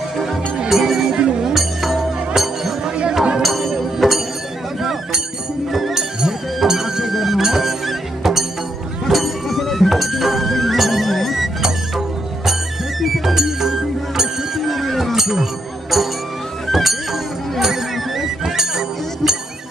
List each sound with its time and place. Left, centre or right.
0.7 s music: centre
1.1 s music: right
1.4 s music: centre
2.8 s chatter: centre
3.4 s music: centre
5.7 s music: centre
13.0 s music: centre
14.7 s a sound: centre
15.1 s music: centre
16.6 s music: centre